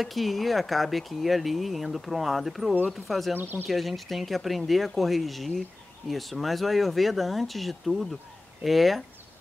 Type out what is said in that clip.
Que acabe aqui e ali, indo para um lado e para o outro, fazendo com que a gente tenha que aprender a corrigir isso. Mas o Ayurveda, antes de tudo, é